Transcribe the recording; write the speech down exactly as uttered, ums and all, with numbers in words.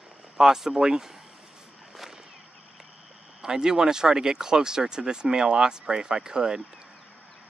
Possibly. I do want to try to get closer to this male osprey if I could.